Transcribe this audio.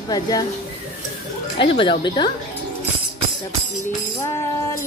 बजा, ऐसे बजाओ बेटा। चपली वाले।